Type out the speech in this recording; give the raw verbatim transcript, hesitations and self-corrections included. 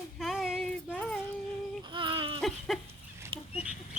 Hi, bye.